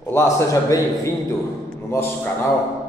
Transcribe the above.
Olá, seja bem-vindo no nosso canal.